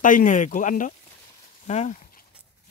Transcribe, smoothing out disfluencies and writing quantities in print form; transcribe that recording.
Tay nghề của anh đó.